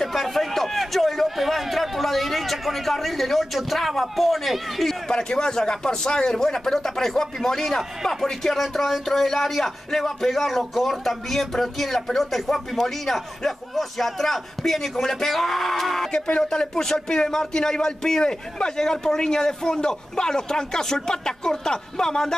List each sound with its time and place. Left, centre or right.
0.1 s a sound: centre
1.3 s a man's voice: centre
5.1 s a man's voice: left; by 16.1 s centre
16.1 s a man's voice: left